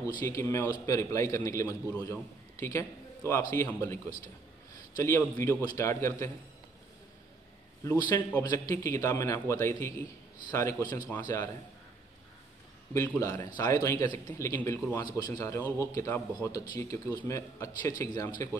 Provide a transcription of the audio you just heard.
पूछिए कि मैं उस पर रिप्लाई करने के लिए मजबूर हो जाऊँ, ठीक है। तो आपसे ये हम्बल रिक्वेस्ट है। चलिए अब वीडियो को स्टार्ट करते हैं। लूसेंट ऑब्जेक्टिव की किताब मैंने आपको बताई थी कि सारे क्वेश्चंस वहाँ से आ रहे हैं, बिल्कुल आ रहे हैं, सारे तो नहीं कह सकते लेकिन बिल्कुल वहाँ से क्वेश्चंस आ रहे हैं। और वो किताब बहुत अच्छी है क्योंकि उसमें अच्छे अच्छे एग्जाम्स के